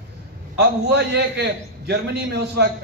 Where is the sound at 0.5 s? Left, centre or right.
Right.